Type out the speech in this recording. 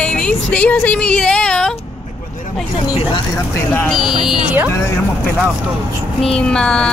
Davis. De ellos va a salir mi video. Ahí está Anita. Era pelado. Tío. Éramos pelados todos. Mi mamá.